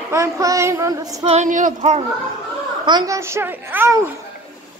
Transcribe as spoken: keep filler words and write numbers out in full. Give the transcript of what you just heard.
I'm playing on the Slania Park. I'm gonna show you. Oh!